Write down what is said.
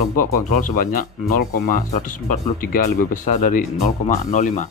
Kelompok kontrol sebanyak 0,143 lebih besar dari 0,05.